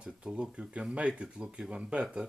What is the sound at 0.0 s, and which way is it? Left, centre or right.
Speech, right.